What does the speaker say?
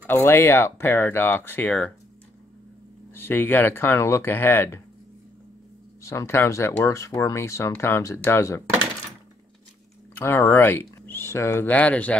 A layout paradox here. So you got to kind of look ahead. Sometimes that works for me, sometimes it doesn't. All right, so that is